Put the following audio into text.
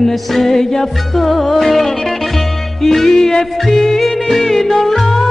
Γι' αυτό η ευθύνη είναι.